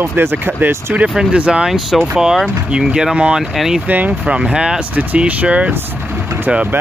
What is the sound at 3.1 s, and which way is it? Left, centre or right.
Speech, centre.